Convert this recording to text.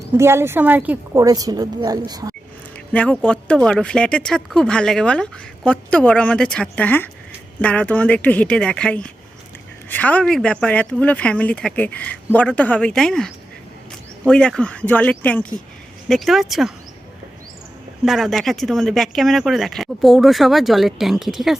দিয়ালির সময় আর কি করেছিল, দিয়ালির সময়। দেখো কত বড় ফ্ল্যাটের ছাদ, খুব ভালো লাগে বলো, কত বড় আমাদের ছাদটা। হ্যাঁ দাঁড়াও তোমাদের একটু হেঁটে দেখাই। স্বাভাবিক ব্যাপার, এতগুলো ফ্যামিলি থাকে, বড় তো হবেই তাই না? ওই দেখো জলের ট্যাঙ্কি দেখতে পাচ্ছ? দাঁড়াও দেখাচ্ছি তোমাদের, ব্যাক ক্যামেরা করে দেখায়। পৌরসভার জলের ট্যাঙ্কি, ঠিক আছে।